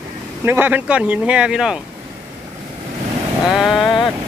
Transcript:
นึกว่าเป็นก้อนหินแห่พี่น้อง